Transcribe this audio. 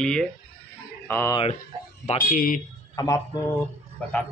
लिए। और बाकी हम आपको बताते।